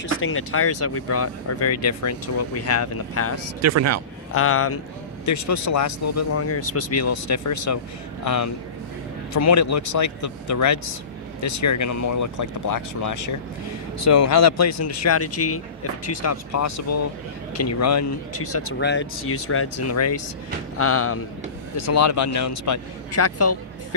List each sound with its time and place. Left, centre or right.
0.0 s speech: left
3.6 s speech: right
4.3 s speech: left
5.2 s speech: left